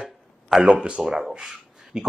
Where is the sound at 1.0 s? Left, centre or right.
Centre.